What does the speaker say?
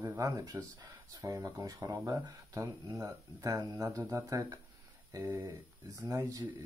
Przez swoją jakąś chorobę, to na dodatek znajdzie.